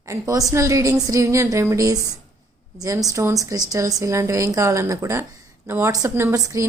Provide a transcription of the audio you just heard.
And personal readings, reunion remedies, gem stones, crystals ఇలాంటివి ఏం కావాలన్నా కూడా నా WhatsApp number screen.